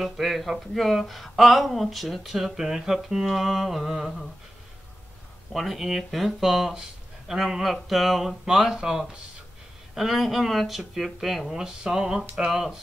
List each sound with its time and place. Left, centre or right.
0.0 s speech: centre
5.5 s speech: centre
9.9 s speech: centre